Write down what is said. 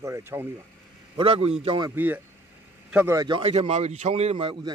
သွားတဲ့ချောင်းလေးပါ။ဗုဒ္ဓဂုံကြီးကျောင်းရဲ့ဘေးရဲ့ဖြတ်သွားတဲ့ကျောင်းအဲ့ထက်မှာပဲဒီချောင်းလေးတွေမှာဦးဇင်း။